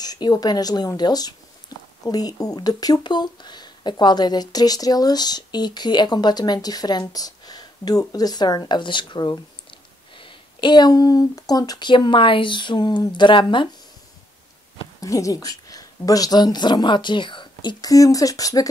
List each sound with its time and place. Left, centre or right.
0.0 s speech: left
3.0 s speech: left
11.9 s speech: left
13.1 s speech: left
15.0 s a woman's voice: left
17.8 s speech: left